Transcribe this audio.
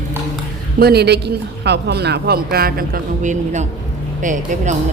มื้อนี้ได้กินข้าวพร้อมหน้าพร้อมตากันตอนกลางเว็นพี่น้อง แปลกเด้พี่น้อง